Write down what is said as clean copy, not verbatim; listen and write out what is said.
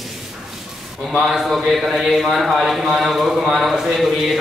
मानसोकेतनये मान आयुष्मानो गोकुमानो अश्वे।